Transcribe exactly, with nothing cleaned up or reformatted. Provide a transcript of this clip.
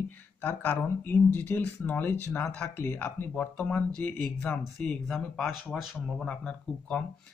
তার কারণ in details knowledge না থাকলে আপনি বর্তমান যে এক্সাম, সেই এক্সামে পাশ হওয়ার সম্ভাবনা আপনার খুব কম।